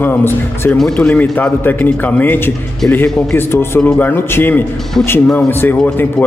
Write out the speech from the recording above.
Ramos ser muito limitado tecnicamente, ele reconquistou seu lugar no time. O Timão encerrou a temporada.